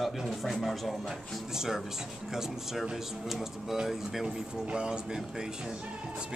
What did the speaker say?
Dealing with Frank Myers Automatics? The service, customer service with Mr. Bud. He's been with me for a while. He's been patient. He's